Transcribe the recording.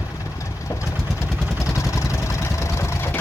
(no speech)